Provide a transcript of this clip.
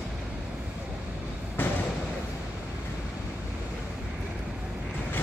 (no speech)